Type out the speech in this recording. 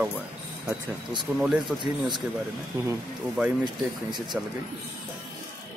हुआ है। अच्छा। तो उसको नॉलेज तो थी नहीं उसके बारे में, तो वो बाई मिस्टेक कहीं से चल गई।